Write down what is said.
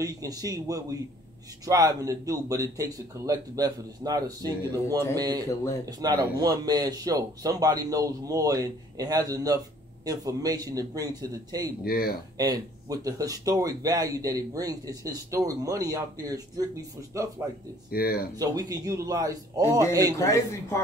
You can see what we striving to do, but it takes a collective effort. It's not a singular one man. It's not a one man show. Somebody knows more and has enough information to bring to the table. Yeah. And with the historic value that it brings, it's historic money out there strictly for stuff like this. Yeah. So we can utilize all angles. The crazy part.